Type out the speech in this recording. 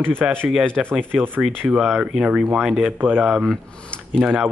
Too fast for you guys, definitely feel free to you know, rewind it. But you know, now